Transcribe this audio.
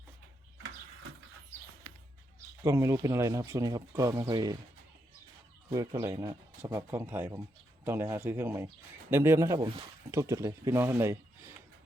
กล้องไม่รู้เป็นอะไรนะครับช่วงนี้ครับก็ไม่ค่อย work เท่าไหร่นะสำหรับกล้องถ่ายผมต้องได้หาซื้อเครื่องใหม่เดิมๆนะครับผมทุกจุดเลยพี่น้องท่านใด